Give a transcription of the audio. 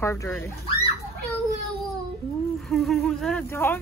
Carved already. Ooh, is that a dog?